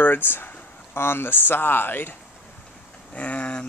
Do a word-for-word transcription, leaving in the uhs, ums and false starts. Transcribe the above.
Birds on the side, and.